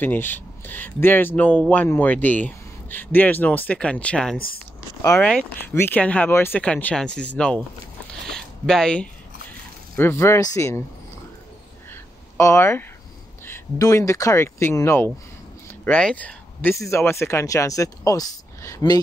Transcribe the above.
Finish. There is no one more day. There is no second chance. All right? We can have our second chances now by reversing or doing the correct thing now. Right? This is our second chance. Let us make